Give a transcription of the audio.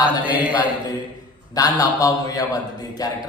அந்த மாதிரி பார்த்துட்டு, டான்ல அப்பா மூவியா பார்த்துட்டு கேரக்டர்.